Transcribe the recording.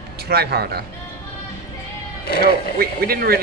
Try harder. You know, we didn't really.